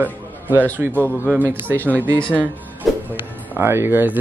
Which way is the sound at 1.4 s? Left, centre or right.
Right.